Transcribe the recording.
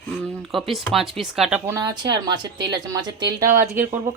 ক piece, 5 piece কাটা পোনা আছে, আর মাছের তেল আছে। মাছের তেলটাও আজকের করবো।